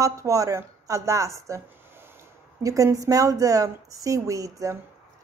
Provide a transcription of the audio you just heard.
Hot water at last. You can smell the seaweed.